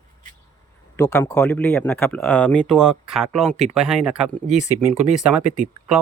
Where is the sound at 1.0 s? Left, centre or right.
Centre.